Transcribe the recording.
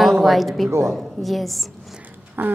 Non-white people. Yes.